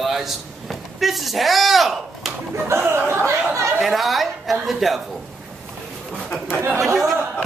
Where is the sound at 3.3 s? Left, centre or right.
Right.